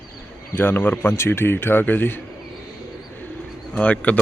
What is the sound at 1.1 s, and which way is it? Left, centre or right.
A man's voice, left.